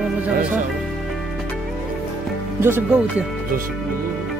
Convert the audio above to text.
जग्गा छ। जोसेफ गौ त्यो। जोसेफ।